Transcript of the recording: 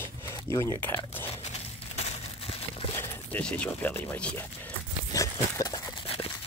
You and your carrot. This is your belly right here.